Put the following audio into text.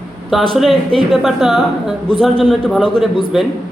তো আসলে এই ব্যাপারটা বোঝার জন্য একটু ভালো করে বুঝবেন।